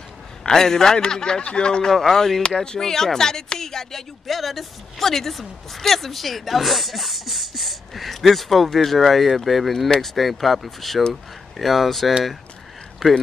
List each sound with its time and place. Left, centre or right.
0.4 s a man's voice: centre
0.9 s speech: left
1.9 s speech: centre
4.3 s speech: centre